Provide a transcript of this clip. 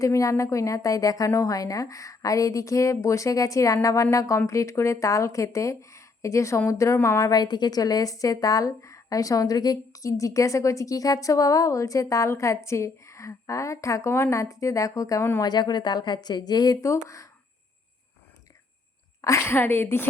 আমি রান্না করি না, তাই দেখানো হয় না। আর এদিকে বসে গেছি রান্না বান্না কমপ্লিট করে তাল খেতে। এই যে সমুদ্রর মামার বাড়ি থেকে চলে এসছে তাল। আমি সমুদ্রকে কি জিজ্ঞাসা করছি, কি খাচ্ছ বাবা? বলছে তাল খাচ্ছি। আর ঠাকুমার নাতিতে দেখো কেমন মজা করে তাল খাচ্ছে, যেহেতু আর এদিকে।